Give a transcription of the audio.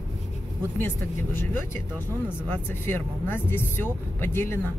Вот место, где вы живете, должно называться ферма. У нас здесь все поделено.